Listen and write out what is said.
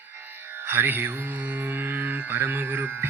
ಹರಿ ಓಂ ಪರಮಗುರುಭ್ಯೋ.